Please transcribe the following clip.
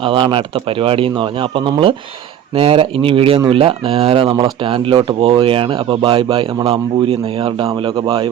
അതാണ് അടുത്ത പരിപാടി എന്ന് പറഞ്ഞാൽ. അപ്പം നമ്മൾ നേരെ ഇനി വീഡിയോ ഒന്നുമില്ല, നേരെ നമ്മളെ സ്റ്റാൻഡിലോട്ട് പോവുകയാണ്. അപ്പോൾ ബായ് ബായ്. നമ്മുടെ അമ്പൂരി നെയ്യാർ ഡാമിലൊക്കെ ബായ്.